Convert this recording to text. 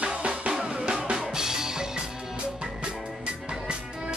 (no speech)